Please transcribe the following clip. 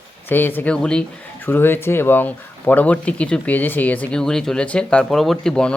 সেই এসএকিউগুলি শুরু হয়েছে এবং পরবর্তী কিছু পেজে সেই এসএকিউগুলি চলেছে। তার পরবর্তী বর্ণনা।